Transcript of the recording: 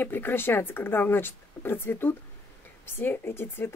Прекращается, когда, значит, процветут все эти цвета.